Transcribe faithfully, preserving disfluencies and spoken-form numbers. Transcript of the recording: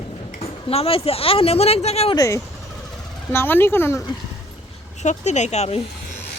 নামাইছে। এখন এমন এক জায়গায় ওঠে, নামানি কোনো শক্তি নাই কারোই।